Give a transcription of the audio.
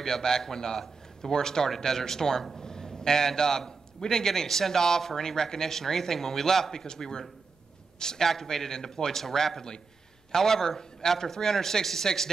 Back when the war started, Desert Storm. And we didn't get any send-off or any recognition or anything when we left because we were activated and deployed so rapidly. However, after 366